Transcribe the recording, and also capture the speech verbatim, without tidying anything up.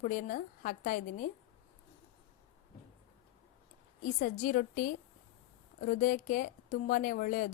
ಪುಡಿಯನ್ನು ಹಾಕ್ತಾ ಇದ್ದೀನಿ. ಈ ಸಜ್ಜಿ ರೊಟ್ಟಿ ಹೃದಯಕ್ಕೆ ತುಂಬಾ ಒಳ್ಳೆಯದು.